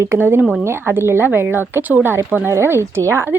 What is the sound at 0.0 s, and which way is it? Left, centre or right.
A woman's voice, right.